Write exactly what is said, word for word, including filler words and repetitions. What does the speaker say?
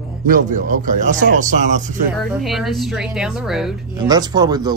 Millville. Okay, I saw a sign. I think, Yeah. Bird in Hand is straight down the road. And that's probably the